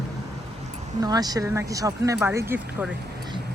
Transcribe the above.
নোয়াশের নাকি স্বপ্নে বাড়ি গিফট করে।